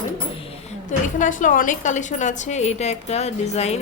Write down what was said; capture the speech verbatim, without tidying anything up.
তো এখানে আসলে অনেক কালেকশন আছে। এটা একটা ডিজাইন।